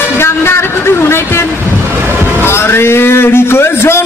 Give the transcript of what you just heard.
গানগা আঁরে কত হুনাইতেন। আরে, রিকোয়েস্ট।